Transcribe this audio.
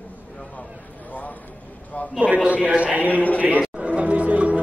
Nog was Gerard zijn.